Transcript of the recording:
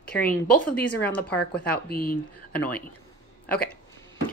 Carrying both of these around the park without being annoying. Okay.